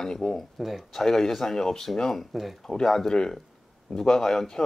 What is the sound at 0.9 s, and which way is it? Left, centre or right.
Speech, centre.